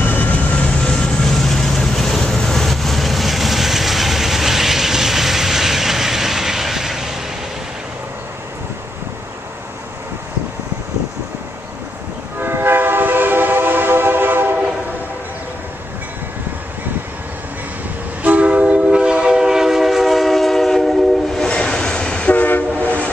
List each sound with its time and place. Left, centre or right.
0.0 s vehicle: left
0.8 s vehicle: centre
12.4 s train: right
18.2 s train: right; by 21.5 s centre
21.5 s train: centre
22.3 s train: left